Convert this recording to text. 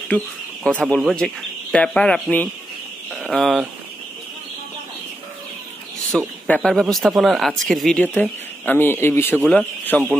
একটু কথা বলবো যে পেপার আপনি পেপার ব্যবস্থাপনার আজকের ভিডিওতে আমি এই বিষয়গুলো সম্পূর্ণ।